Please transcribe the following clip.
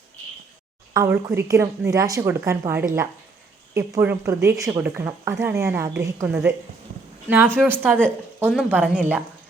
അവൾക്കൊരിക്കലും നിരാശ കൊടുക്കാൻ പാടില്ല. എപ്പോഴും പ്രതീക്ഷ കൊടുക്കണം. അതാണ് ഞാൻ ആഗ്രഹിക്കുന്നത്. നാഫി ഉസ്താദ് ഒന്നും പറഞ്ഞില്ല.